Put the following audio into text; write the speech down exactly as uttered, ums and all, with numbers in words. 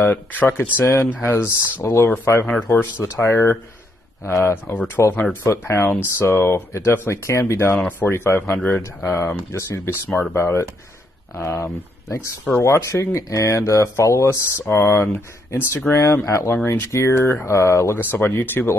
Uh, truck it's in has a little over five hundred horse to the tire, uh, over twelve hundred foot-pounds, so it definitely can be done on a forty-five hundred. Um, you just need to be smart about it. Um, thanks for watching, and uh, follow us on Instagram at Long Range Gear. Uh, look us up on YouTube at